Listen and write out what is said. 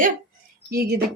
ಈಗ ಇದಕ್ಕೆ.